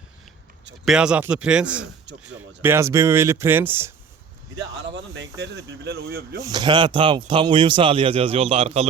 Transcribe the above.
Beyaz atlı prens. Çok güzel olacak. Beyaz BMW'li prens. Bir de arabanın renkleri de birbirlerine uyuyor, biliyor musun? Ha, tam uyum sağlayacağız yolda arkalı.